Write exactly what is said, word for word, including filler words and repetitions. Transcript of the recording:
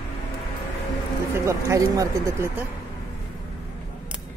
देखिए एक बार फायरिंग मार के देख लेते हैं।